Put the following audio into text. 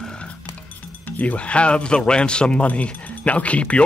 You have the ransom money. Now keep your